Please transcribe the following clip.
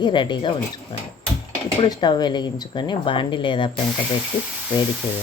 రెడీగా ఉంచుకోండి. ఇప్పుడు స్టవ్ వెలిగించుకొని బాండి లేదా పెంక పెట్టి వేడి చేయండి.